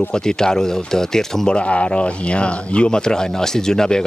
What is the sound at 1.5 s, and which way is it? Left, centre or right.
Speech, left.